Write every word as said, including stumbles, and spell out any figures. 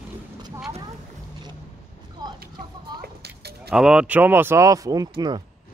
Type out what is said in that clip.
Aber schau mal's auf, unten.